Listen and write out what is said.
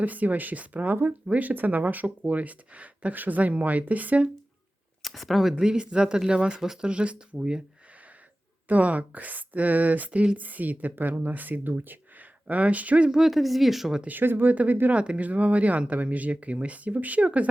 Всі ваші справи вирішаться на вашу користь. Так що займайтеся, справедливість завтра для вас восторжествує. Так, стрільці тепер у нас ідуть. Щось будете взвішувати, щось будете вибирати між двома варіантами, між якимось. І взагалі.